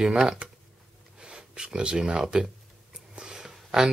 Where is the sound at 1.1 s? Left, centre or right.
Right.